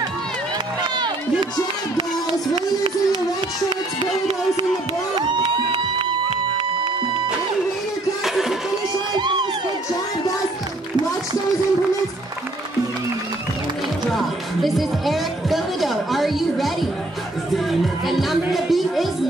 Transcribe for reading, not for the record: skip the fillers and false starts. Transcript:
Good job, guys. Rayner's in the red shorts, Bilodeau's in the black. And Rayner crosses the finish line first. Good job, guys. Watch those implements. Draw. This is Eric Bilodeau. Are you ready? The number to beat is